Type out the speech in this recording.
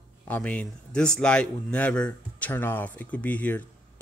I mean, this light will never turn off. It could be here.